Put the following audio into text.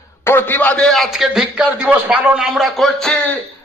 প্রতিবাদে আজকে ধিক্কার দিবস পালন আমরা করছি।